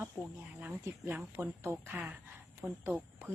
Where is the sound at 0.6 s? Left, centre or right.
Right.